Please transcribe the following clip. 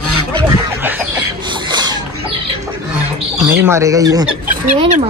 नहीं मारेगा ये। ये नहीं।